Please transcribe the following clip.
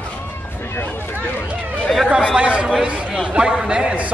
Here comes Lance Dewease, his wife Renee, and